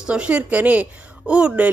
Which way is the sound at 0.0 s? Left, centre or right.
Centre.